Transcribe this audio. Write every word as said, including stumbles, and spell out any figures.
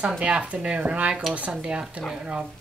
Sunday afternoon, and I go Sunday afternoon or